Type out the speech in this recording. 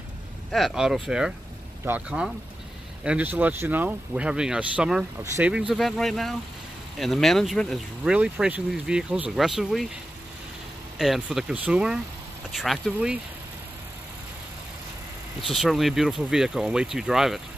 At AutoFair.com. And just to let you know, we're having our Summer of Savings event right now, and the management is really pricing these vehicles aggressively and for the consumer, attractively. This is certainly a beautiful vehicle, and wait till you drive it.